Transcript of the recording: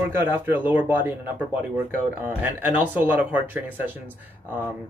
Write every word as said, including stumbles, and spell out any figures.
Workout after a lower body and an upper body workout, uh, and, and also a lot of hard training sessions. Um,